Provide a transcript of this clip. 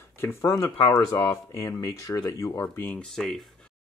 Confirm the power is off and make sure that you are being safe.